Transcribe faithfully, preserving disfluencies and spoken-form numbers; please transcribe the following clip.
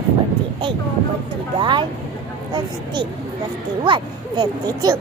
forty-eight, forty-nine, fifty, fifty-one, fifty-two.